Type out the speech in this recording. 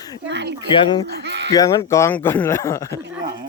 เครื่องมันกองก่อนแล้ว